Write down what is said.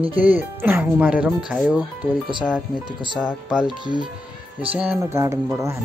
निकै उमारेर पनि खायो, तोरीको साग, मेथीको साग, पाल्की, यो सानो गार्डनबाट।